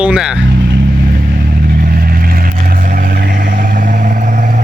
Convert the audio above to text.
Головне.